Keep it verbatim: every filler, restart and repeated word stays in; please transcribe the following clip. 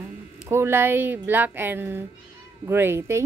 Kulay black and gray. Thank